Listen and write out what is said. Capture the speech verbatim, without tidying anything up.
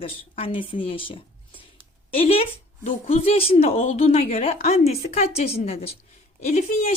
Annesinin yaşı. Elif dokuz yaşında olduğuna göre annesi kaç yaşındadır? Elif'in yaşı